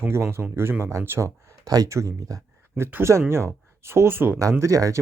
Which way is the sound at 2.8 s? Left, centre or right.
Right.